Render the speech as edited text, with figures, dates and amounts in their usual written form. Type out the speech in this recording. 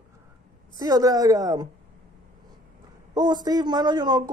Szia, drágám! Ó, Steve már nagyon aggódik.